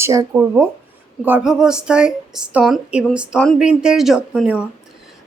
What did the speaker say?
Share করব গর্ভাবস্থায় স্তন এবং স্তনবৃন্তের যত্ন নেওয়া।